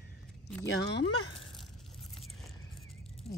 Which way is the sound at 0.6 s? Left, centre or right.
Left.